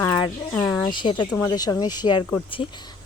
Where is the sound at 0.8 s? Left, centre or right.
Centre.